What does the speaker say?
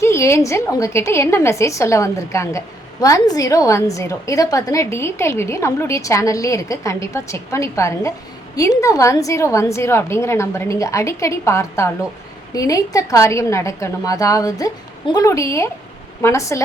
Angel உங்ககிட்ட என்ன message சொல்ல வந்திருக்காங்க? 1010 இதை பற்றின டீட்டெயில் வீடியோ நம்மளுடைய சேனல்லே இருக்குது, கண்டிப்பாக செக் பண்ணி பாருங்கள். இந்த 1010 அப்படிங்கிற நம்பரை நீங்கள் அடிக்கடி பார்த்தாலோ நினைத்த காரியம் நடக்கணும், அதாவது உங்களுடைய மனசில்.